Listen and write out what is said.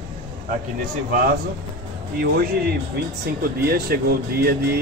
Aqui nesse vaso. E hoje, 25 dias, chegou o dia de